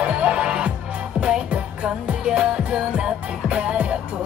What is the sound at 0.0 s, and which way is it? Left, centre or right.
Music, right.